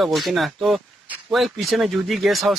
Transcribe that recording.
बोल के ना, तो वो एक पीछे में जूदी गेस्ट हाउस।